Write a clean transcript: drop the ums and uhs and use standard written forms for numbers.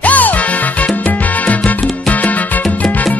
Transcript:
Yo!